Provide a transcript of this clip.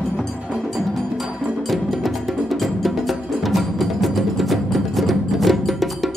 (no speech)